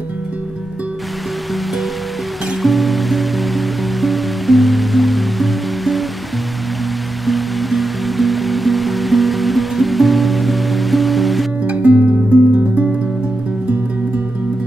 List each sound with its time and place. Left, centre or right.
2.6 s music: centre
7.2 s music: centre
11.6 s music: right